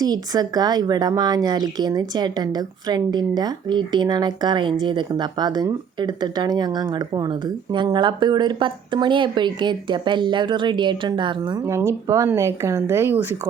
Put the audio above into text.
സ്വീറ്റ്സൊക്കെ ഇവിടെ മാഞ്ഞാലിക്കേന്ന് ചേട്ടന്റെ ഫ്രണ്ടിന്റെ വീട്ടിൽ നിന്നാണ് ഒക്കെ അറേഞ്ച് ചെയ്തേക്കുന്നത്. അപ്പോൾ അതും എടുത്തിട്ടാണ് ഞങ്ങൾ അങ്ങോട്ട് പോണത്. ഞങ്ങളപ്പോൾ ഇവിടെ ഒരു 10 മണിയായപ്പോഴേക്കും എത്തി. അപ്പോൾ എല്ലാവരും റെഡി ആയിട്ടുണ്ടായിരുന്നു. ഞങ്ങൾ ഇപ്പോൾ വന്നേക്കണത് UC.